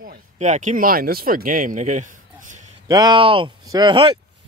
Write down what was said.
Yeah, keep in mind, this is for a game, nigga. Down, sir, hut.